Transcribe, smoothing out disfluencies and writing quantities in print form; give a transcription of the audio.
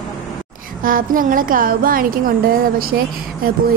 അപ്പം ഞങ്ങളെ കഅബ കാണിക്കാൻ കൊണ്ടുപോയത്, പക്ഷേ പോയി.